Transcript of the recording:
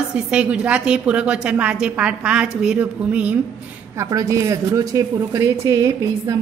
વિષય ગુજરાતી પૂરક વચનમાં આજે પાઠ 5 વીરભૂમિ આપણો જે અધૂરો છે પૂરો કરીએ છીએ. પેજ.